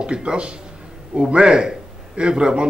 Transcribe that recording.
Compétence au maire. Et vraiment,